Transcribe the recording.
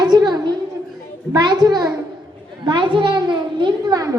બાજરાને નીંદવાનો.